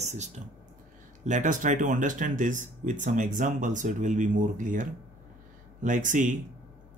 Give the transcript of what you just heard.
System. Let us try to understand this with some examples so it will be more clear. Like see,